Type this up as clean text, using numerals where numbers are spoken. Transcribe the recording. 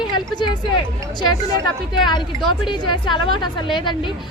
Help చేసే చేతులే తప్పితే ఆయనకి దోపిడీ చేసే అలవాటు అసలు లేదండి.